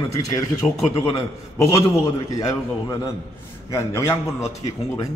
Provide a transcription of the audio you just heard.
등치가 이렇게 좋고 누구는 먹어도 먹어도 이렇게 얇은 거 보면은 그러니까 영양분을 어떻게 공급을 했냐.